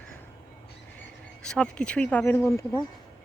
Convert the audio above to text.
সব কিছুই পাবেন বন্ধুরা।